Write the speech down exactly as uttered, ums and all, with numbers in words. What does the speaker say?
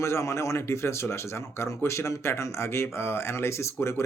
যাওয়া মানে অনেক ডিফারেন্স চলে আসে, জানো? কারণ কোয়েশ্চেন আমি প্যাটার্ন আগে অ্যানালাইসিস করে করে।